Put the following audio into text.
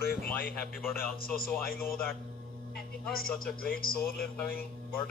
Is my happy birthday also. So I know that such a great soul is having birthday.